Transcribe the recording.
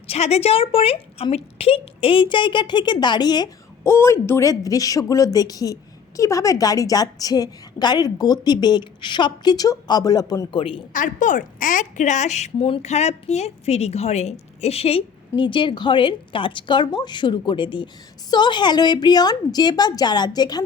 ছাদে যাওয়ার পরে আমি ঠিক এই জায়গা থেকে দাঁড়িয়ে ওই দূরের দৃশ্যগুলো দেখি, কিভাবে গাড়ি যাচ্ছে, গাড়ির গতিবেগ সব কিছু অবলোকন করি। তারপর এক রাশ মন খারাপ নিয়ে ফিরি ঘরে, এসেই নিজের ঘরের কাজকর্ম শুরু করে দিই। So hello everyone, যে বা যারা যেখান।